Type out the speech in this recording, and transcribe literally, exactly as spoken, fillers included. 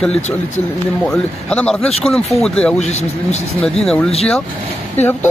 اللي اللي حنا ما عرفناش شكون اللي مفوض ليها، واش مجلس المدينة ولا الجهة، يهبطوا.